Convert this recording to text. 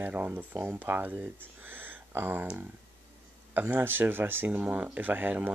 Had on the Foamposites. I'm not sure if I seen them on, if I had them on.